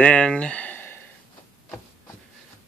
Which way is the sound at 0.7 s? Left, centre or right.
Left.